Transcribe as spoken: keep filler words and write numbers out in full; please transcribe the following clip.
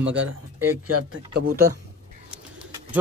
मगर एक शर्त कबूतर।